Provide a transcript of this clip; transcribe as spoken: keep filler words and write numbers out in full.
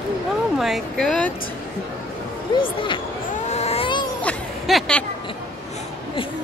Oh my God. Who's that?